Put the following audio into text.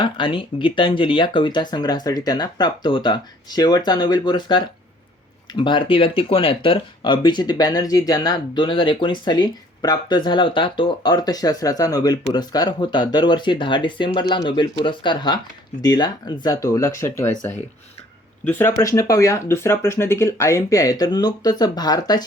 आणि गीतांजली या कविता संग्रहासाठी त्यांना प्राप्त होता. शेवटचा नोबेल पुरस्कार भारतीय व्यक्ती कोण आहे? तर अभिजित बॅनर्जी, ज्यांना 2019 साली प्राप्त झाला होता. तो अर्थशास्त्राचा नोबेल पुरस्कार होता. दरवर्षी 10 डिसेंबरला नोबेल पुरस्कार हा दिला जातो, लक्षात ठेवायचा आहे. दुसरा प्रश्न पाहूया. दुसरा प्रश्न देखील IMP आहे. तर नुकतंच भारताची